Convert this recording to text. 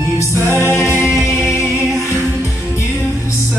You say, you say.